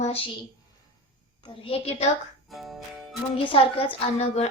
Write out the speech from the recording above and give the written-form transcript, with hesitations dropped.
माशी. तर हे कीटक मुंगीसारखंच अन्न.